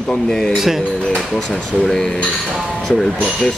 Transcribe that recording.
Montón de cosas sobre el proceso.